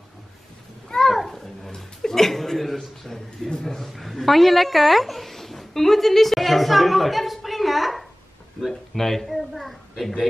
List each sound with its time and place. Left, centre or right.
0.8 s a sound: centre
3.5 s speech: centre
8.6 s speech: centre
8.9 s a child's voice: centre